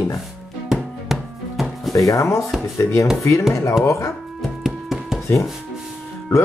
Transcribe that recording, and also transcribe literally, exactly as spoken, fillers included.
La pegamos, que esté bien firme la hoja, ¿sí? Luego